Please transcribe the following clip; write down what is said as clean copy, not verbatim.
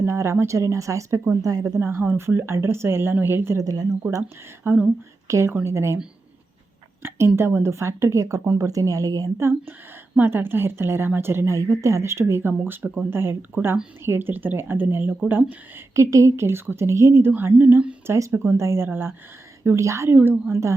ರಾಮಾಚಾರಿನ ಸಾಯಿಸಬೇಕು ಅಂತ ಇರೋದನ್ನು ಅವನು ಫುಲ್ ಅಡ್ರೆಸ್ಸು ಎಲ್ಲನೂ ಹೇಳ್ತಿರೋದೆಲ್ಲನೂ ಕೂಡ ಅವನು ಕೇಳ್ಕೊಂಡಿದ್ದಾನೆ. ಇಂಥ ಒಂದು ಫ್ಯಾಕ್ಟ್ರಿಗೆ ಕರ್ಕೊಂಡು ಬರ್ತೀನಿ ಅಲ್ಲಿಗೆ ಅಂತ ಮಾತಾಡ್ತಾ ಇರ್ತಾಳೆ ರಾಮಾಚಾರಿನ. ಇವತ್ತೇ ಆದಷ್ಟು ಬೇಗ ಮುಗಿಸ್ಬೇಕು ಅಂತ ಹೇಳಿ ಕೂಡ ಹೇಳ್ತಿರ್ತಾರೆ. ಅದನ್ನೆಲ್ಲ ಕೂಡ ಕಿಟ್ಟಿ ಕೇಳಿಸ್ಕೊತೀನಿ. ಏನಿದು, ಅಣ್ಣನ ಸಾಯಿಸ್ಬೇಕು ಅಂತ ಇದ್ದಾರಲ್ಲ, ಇವಳು ಯಾರು ಇವಳು ಅಂತ.